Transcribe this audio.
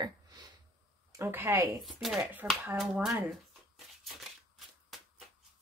Okay, Spirit for pile one.